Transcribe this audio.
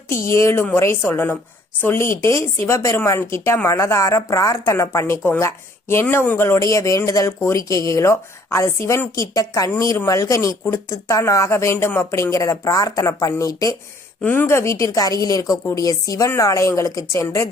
7 முறை சொல்லணும். சொல்லிட்டு சிவபெருமான் கிட்ட மனதார பிரார்த்தனை பண்ணிக்கோங்க. என்ன உங்களுடைய வேண்டுதல் கோரிக்கைகளோ அதை சிவன் கிட்ட கண்ணீர் மல்க நீ கொடுத்துத்தான் ஆக வேண்டும் அப்படிங்கிறத பிரார்த்தனை பண்ணிட்டு உங்க வீட்டிற்கு அருகில் இருக்கக்கூடிய சிவன் ஆலயங்களுக்கு சென்று.